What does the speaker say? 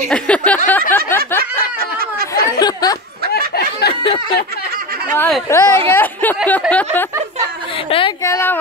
Es que la